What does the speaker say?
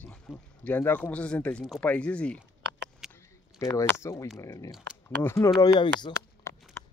Ya he andado como 65 países y... Pero esto, uy, no, Dios mío, no lo había visto.